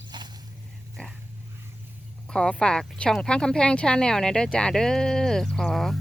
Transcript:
ขอฝากช่องพังคำแพง Channel ในเด้อจ้าเด้อขอ